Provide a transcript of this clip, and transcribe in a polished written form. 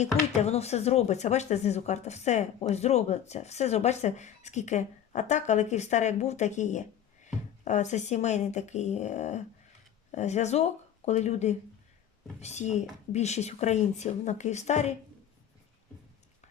Панікуйте, воно все зробиться. Бачите, знизу карта, все ось зробиться, все зробиться. Бачите, скільки атак, але Київстар як був, так і є. Це сімейний такий зв'язок, коли люди, всі, більшість українців на Київстарі.